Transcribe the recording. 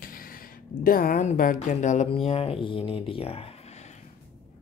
Dan bagian dalamnya ini dia.